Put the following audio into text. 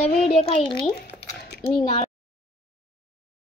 Video കഴിഞ്ഞ് ഇനി നാളെ.